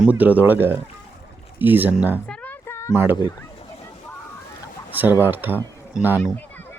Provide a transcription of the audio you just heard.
ಸಮುದ್ರದೊಳಗೆ ಈಜನ್ನು ಮಾಡಬೇಕು. ಸರ್ವಾರ್ಥ ನಾನು.